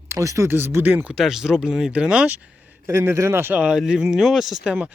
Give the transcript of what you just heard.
Ось тут з будинку теж зроблений дренаж. Не дренаж, а лівньова система.